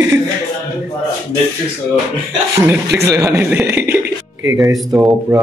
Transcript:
Netflix लगाने से। Okay guys, तो पूरा।